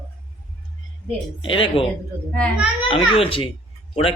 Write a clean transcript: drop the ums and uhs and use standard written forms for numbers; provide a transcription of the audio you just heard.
এই দেখো। হ্যাঁ। আমি কি বলছি, ওরা।